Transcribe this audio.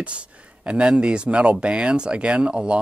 And then these metal bands, again, along.